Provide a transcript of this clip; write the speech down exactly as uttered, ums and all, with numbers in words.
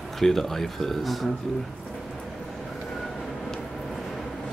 Clear the eye first. I can see.